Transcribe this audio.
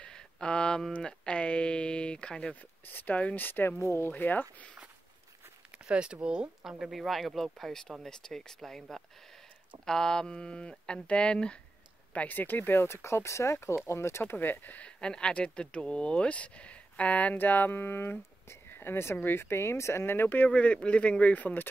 a kind of stone stem wall here. First of all, I'm going to be writing a blog post on this to explain, but and then basically built a cob circle on the top of it and added the doors, and there's some roof beams, and then there'll be a living roof on the